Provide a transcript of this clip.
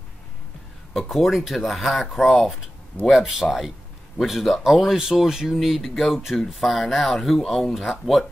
According to the Hycroft website, which is the only source you need to go to to find out who owns what